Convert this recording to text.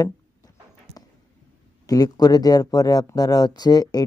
Click করে দেওয়ার পরে আপনারা হচ্ছে এই।